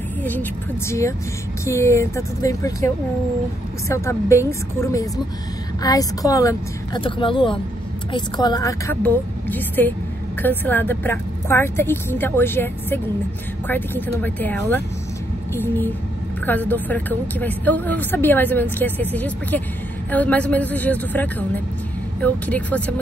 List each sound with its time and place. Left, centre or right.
0.8 s a woman's voice: centre
3.9 s a woman's voice: centre